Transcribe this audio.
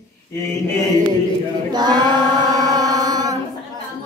Inibig kita.